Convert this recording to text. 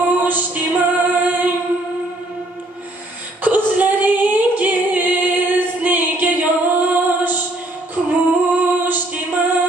Demang, ko'zlaringiz nega yosh, kumush demang.